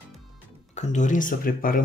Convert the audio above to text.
Când dorim să preparăm